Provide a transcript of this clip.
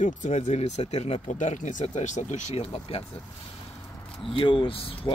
Câteva zile s-a terminat podarcnița ta și s-a dus și el la piață. Eu sunt.